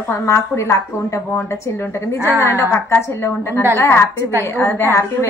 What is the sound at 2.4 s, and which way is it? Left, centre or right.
A woman's voice, left.